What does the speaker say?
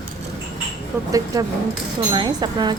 প্রত্যেকটা so nice. আপনারা।